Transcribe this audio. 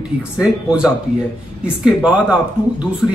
ठीक से हो जाती है। इसके बाद आपको दूसरी